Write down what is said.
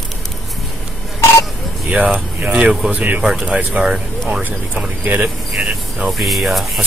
The vehicle is going to be parked at Heights Car. Owner's going to be coming to get it. It'll be a